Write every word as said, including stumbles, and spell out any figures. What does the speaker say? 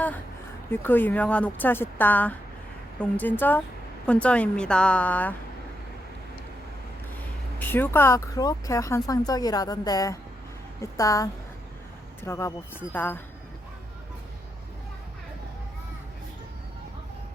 그 유명한 녹차식당 롱진점 본점입니다. view가 그렇게 환상적이라던데 일단 들어가 봅시다.